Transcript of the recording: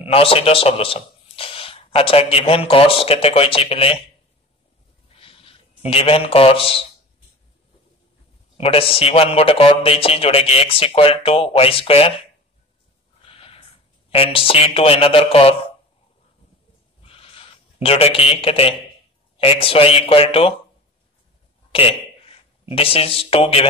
Now see the solution. ଆଚ୍ଛା, given curves କେତେ କହିଛି ପିଲେ? Given curves ଗୋଟେ C1 ଗୋଟେ curve ଦେଇଛି, ଯୋଉଟା କି x equal to y square, and C2 another curve, ଯୋଉଟା କି କେତେ? Xy equal to k. This is two given.